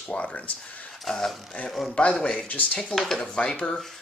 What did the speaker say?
Squadrons. And by the way, just take a look at a Viper.